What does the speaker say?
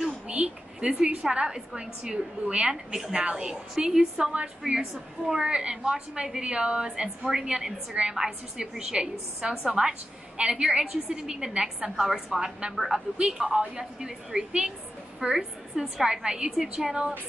Week. This week's shout out is going to Luann McNally. Thank you so much for your support and watching my videos and supporting me on Instagram. I seriously appreciate you so, so much. And if you're interested in being the next Sunflower Squad member of the week, all you have to do is three things. First, subscribe to my YouTube channel.